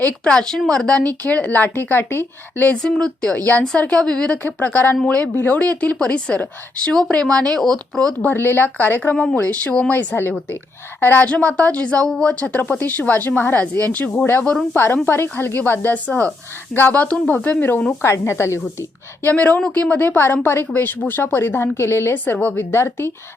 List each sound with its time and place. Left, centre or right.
0.3 s a woman's voice: centre; by 2.6 s left
2.8 s speech: centre
4.4 s speech: left; by 8.1 s centre
8.2 s speech: left
15.0 s speech: left
18.0 s a woman's voice: left
19.2 s speech: left
22.2 s speech: left
22.7 s a woman's voice: left